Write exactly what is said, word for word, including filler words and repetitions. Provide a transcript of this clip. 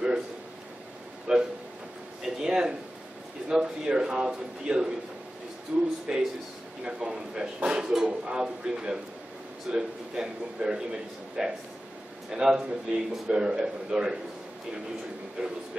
Versa. But at the end, it's not clear how to deal with these two spaces in a common fashion. So how to bring them so that we can compare images and text, and ultimately compare apple and oranges in a mutually comparable space.